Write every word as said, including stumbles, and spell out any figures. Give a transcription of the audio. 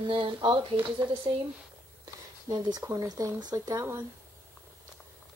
And then all the pages are the same. They have these corner things like that one.